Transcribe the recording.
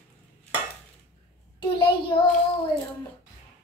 Tulayolom.